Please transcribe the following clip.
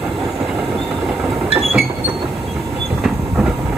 (no speech)